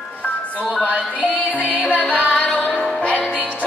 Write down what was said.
Szóval 10 éve várom, eddig.